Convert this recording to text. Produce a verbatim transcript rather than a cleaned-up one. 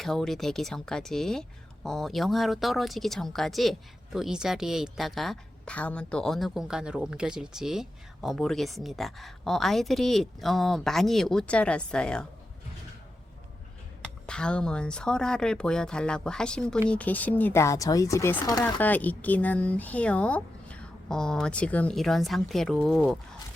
겨울이 되기 전까지, 어, 영하로 떨어지기 전까지 또 이 자리에 있다가 다음은 또 어느 공간으로 옮겨질지 어, 모르겠습니다. 어, 아이들이 어, 많이 웃자랐어요. 다음은 설화를 보여달라고 하신 분이 계십니다. 저희 집에 설화가 있기는 해요. 어, 지금 이런 상태로.